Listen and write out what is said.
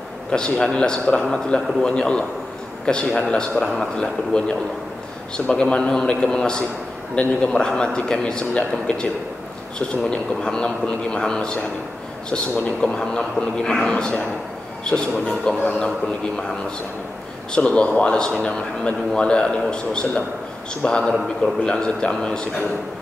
Kasihanilah serta rahmatilah keduanya Allah. Kasihanilah serta rahmatilah keduanya Allah. Sebagaimana mereka mengasihi dan juga merahmati kami semenjak kami kecil. Sesungguhnya Engkau Maha Mengampun lagi Maha Mengasihani. Sesungguhnya Engkau Maha Mengampun lagi Maha Mengasihani. Sesungguhnya Engkau Maha Mengampun lagi Maha Mengasihani. Sallallahu alaihi wasallam Muhammad wa ala alihi wasallam. Subhana rabbika rabbil izzati amma yasifun.